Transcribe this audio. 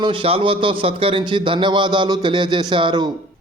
శాల్వతో సత్కరించి ధన్యవాదాలు తెలియజేశారు.